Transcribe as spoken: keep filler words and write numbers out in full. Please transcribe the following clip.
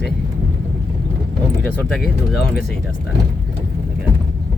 ও মিরাসর থেকে দূর যাওয়া গেছে এই রাস্তা।